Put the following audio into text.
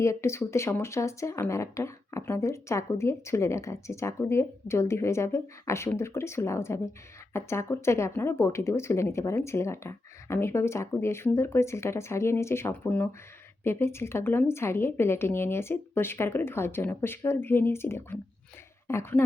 একটু ছুলতে সমস্যা আসছে, আমি আর একটা আপনাদের চাকু দিয়ে ছুলে দেখাচ্ছি। চাকু দিয়ে জলদি হয়ে যাবে আর সুন্দর করে ছোলাও যাবে। আর চাকুর জায়গায় আপনারা বটি দিয়েও ছুলে নিতে পারেন ছিলকাটা। আমি এভাবে চাকু দিয়ে সুন্দর করে ছিলকাটা ছাড়িয়ে নিয়েছি। সম্পূর্ণ পেঁপের ছিলকাগুলো আমি ছাড়িয়ে প্লেটে নিয়ে নিয়েছি পরিষ্কার করে ধোয়ার জন্য। পরিষ্কার করে ধুয়ে নিয়েছি দেখুন। এখন।